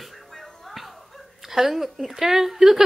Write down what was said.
Having Kara, you look.